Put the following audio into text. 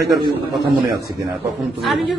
কথা মনে আছে কিনা? তখন তুমি আমি।